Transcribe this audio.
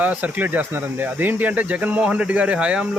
Circulate చేస్తున్నారండి. అదేంటి అంటే జగన్మోహన్ రెడ్డి గారి హయాంలో.